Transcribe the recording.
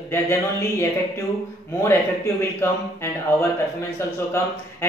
Then only effective, more effective will come and our performance also come.